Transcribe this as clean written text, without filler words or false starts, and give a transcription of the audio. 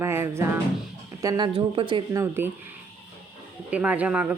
बाहेर जा. त्यांना झोपच येत नव्हती. ते माझ्या मागं.